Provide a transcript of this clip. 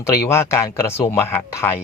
ตรีว่าการกระทรวงมหาดไทย